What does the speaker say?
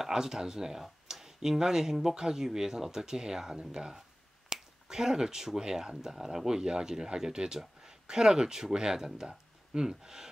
아주 단순해요. 인간이 행복하기 위해선 어떻게 해야 하는가? 쾌락을 추구해야 한다라고 이야기를 하게 되죠. 쾌락을 추구해야 된다.